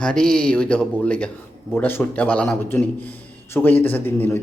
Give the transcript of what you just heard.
আরে ওই দেখো বউ লেগা, বউটার শরীরটা ভালো না বুঝছো নি, শুকাই যেতেছে দিন দিন। ওই।